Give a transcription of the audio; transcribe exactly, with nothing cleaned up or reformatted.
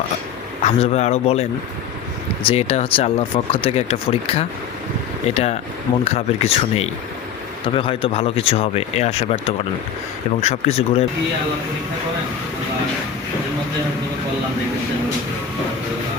হামজা ভাই আরও বলেন যে এটা হচ্ছে আল্লাহর পক্ষ থেকে একটা পরীক্ষা, এটা মন খারাপের কিছু নেই, তবে হয়তো ভালো কিছু হবে এ আশা ব্যক্ত করেন এবং সব কিছু ঘুরে কি আল্লাহ পরীক্ষা করেন, আল্লাহ এর মধ্যে হয়তো কল্যাণ রেখেছেন।